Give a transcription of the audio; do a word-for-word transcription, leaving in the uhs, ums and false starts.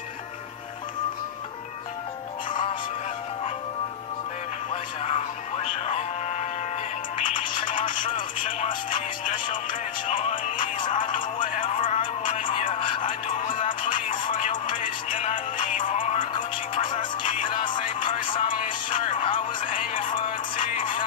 Baby, what you on? What you on? Yeah. Check my drip, check my steez, that's your bitch on her knees. I do whatever I want, yeah. I do what I please. Fuck your bitch, then I leave. On her Gucci purse, I ski. Did I say purse? I'm in shirt. I was aiming for her teeth.